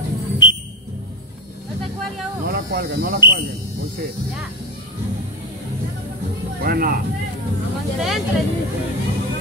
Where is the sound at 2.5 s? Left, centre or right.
Right.